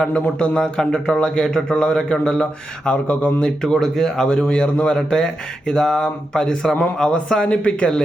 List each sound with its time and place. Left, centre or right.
0.0 s a man's voice: centre
3.6 s a man's voice: centre